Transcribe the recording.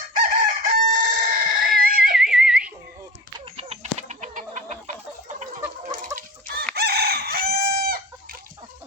(no speech)